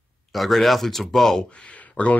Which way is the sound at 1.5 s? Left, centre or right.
Left.